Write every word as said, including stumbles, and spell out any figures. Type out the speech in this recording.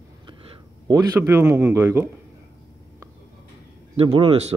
어디서 배워 먹은 거야, 이거? 내가 뭐라 그랬어?